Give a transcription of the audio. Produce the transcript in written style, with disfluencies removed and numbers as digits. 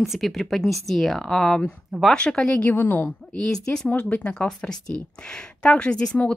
Принципе, преподнести, а ваши коллеги в ином. И здесь может быть накал страстей. Также здесь могут